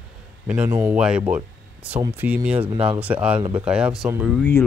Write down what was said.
Mi nuh know why, but some females, mi nah go seh all no, because yuh have some real